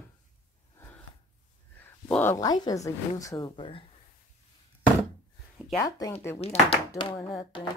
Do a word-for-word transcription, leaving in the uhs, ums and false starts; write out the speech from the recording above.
Boy, life is a YouTuber. Y'all think that we don't be doing nothing.